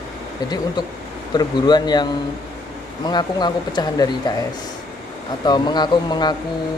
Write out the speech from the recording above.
Jadi untuk perguruan yang mengaku-ngaku pecahan dari IKS atau mengaku-mengaku